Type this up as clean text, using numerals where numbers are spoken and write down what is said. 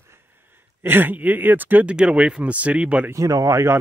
It's good to get away from the city, but, you know, I got